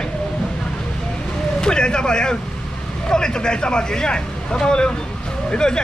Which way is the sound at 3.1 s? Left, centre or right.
Centre.